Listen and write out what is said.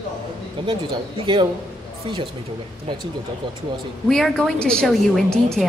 咁跟住就呢幾個 features 未做嘅，咁我先做咗個 tour 先。 We are going to show you in detail.